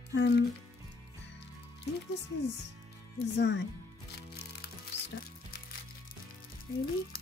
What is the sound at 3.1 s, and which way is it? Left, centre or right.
Speech, left.